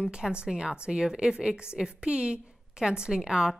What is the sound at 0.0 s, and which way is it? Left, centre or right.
A woman's voice, right.